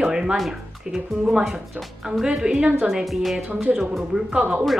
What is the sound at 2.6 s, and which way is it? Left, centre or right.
Speech, right.